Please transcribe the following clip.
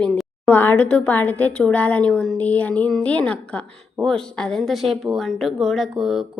నువ్వు ఆడుతూ పాడితే చూడాలని ఉంది అంది నక్క. ఓస్ అదెంతసేపు అంటూ గోడకు.